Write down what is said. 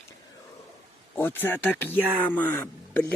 Оце так яма, бля.